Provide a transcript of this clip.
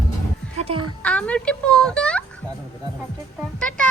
ആമിക്കുട്ടി പോക. ടാറ്റാ.